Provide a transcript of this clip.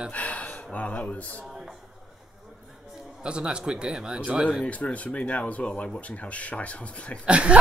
Wow, that was... That was a nice quick game. I enjoyed it. That was a learning experience for me now as well, like watching how shite I was playing.